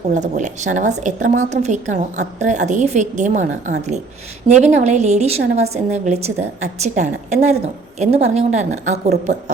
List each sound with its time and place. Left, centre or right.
0.1 s a woman's voice: right